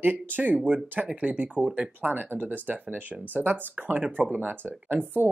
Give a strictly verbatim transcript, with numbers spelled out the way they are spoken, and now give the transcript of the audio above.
It too would technically be called a planet under this definition, so that's kind of problematic. And four.